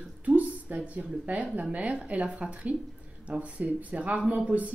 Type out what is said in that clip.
Tous, c'est-à-dire le père, la mère et la fratrie. Alors c'est rarement possible.